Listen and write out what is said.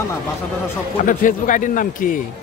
না, বাসা টাসা সব। আপনার ফেসবুক আইডির নাম কি?